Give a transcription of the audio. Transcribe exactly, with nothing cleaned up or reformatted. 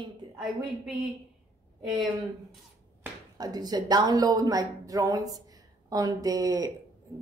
I will be, um, how do you say, download my drawings on the.